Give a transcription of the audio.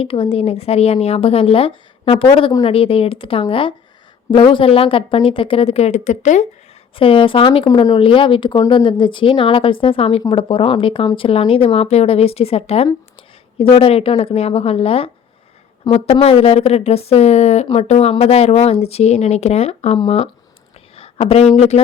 Rate வந்து எனக்கு சரியாக ஞாபகம் இல்லை. நான் போகிறதுக்கு முன்னாடி இதை எடுத்துட்டாங்க. ப்ளவுஸ் எல்லாம் கட் பண்ணி தைக்கிறதுக்கு எடுத்துகிட்டு சரி சாமி கும்பிடணும் இல்லையா, வீட்டுக்கு கொண்டு வந்துருந்துச்சு. நாளை கழிச்சு தான் சாமி கும்பிட போகிறோம், அப்படியே காமிச்சிடலான்னு. இது மாப்பிள்ளையோட வேஷ்டி சட்டை. இதோட ரேட்டும் எனக்கு ஞாபகம் இல்லை. மொத்தமாக இதில் இருக்கிற ட்ரெஸ்ஸு மட்டும் 50,000 ரூபா வந்துச்சு நினைக்கிறேன். ஆமாம். அப்புறம் எங்களுக்கெல்லாம்.